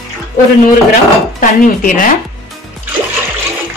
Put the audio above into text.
ஒரு 100 கிராம் தண்ணி ஊற்றிடுறேன்.